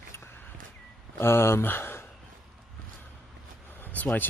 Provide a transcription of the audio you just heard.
Słuchajcie,